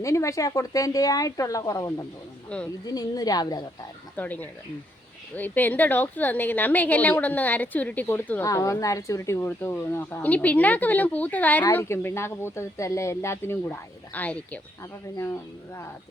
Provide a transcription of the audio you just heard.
ഇതിന് പക്ഷേ കൊടുത്തതിന്റെയായിട്ടുള്ള കുറവുണ്ടെന്ന് തോന്നുന്നു. ഇതിന് ഇന്ന് രാവിലെ തൊട്ടായിരുന്നു തുടങ്ങിയത്. ഇപ്പൊ എന്താ ഡോക്ടർ തന്നേക്കുന്നത്? അമ്മയൊക്കെ എല്ലാം കൂടെ ഒന്ന് അരച്ചുരുട്ടി കൊടുത്തു നോക്കാം. ഒന്ന് അരച്ചുരുട്ടി കൊടുത്തു നോക്കാം. ഇനി പിണ്ണാക്ക് വല്ലതും പൂത്തതായിരുന്നു ആയിരിക്കും. പിണ്ണാക്ക് പൂത്തതല്ലേ എല്ലാത്തിനും കൂടെ ആയത് ആയിരിക്കും. അപ്പൊ പിന്നെ.